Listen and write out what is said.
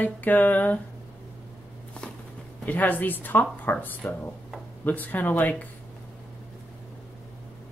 Like, it has these top parts though. Looks kind of like.